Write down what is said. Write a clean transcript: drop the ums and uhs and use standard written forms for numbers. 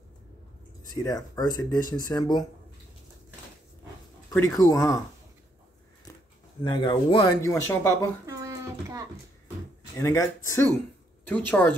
See that first edition symbol? Pretty cool, huh? And I got one. You want to show 'em, Papa? And I got two. Two Charizards.